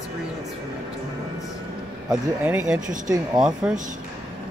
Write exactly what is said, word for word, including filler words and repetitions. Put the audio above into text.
Reels from McDonald's. Are there any interesting offers?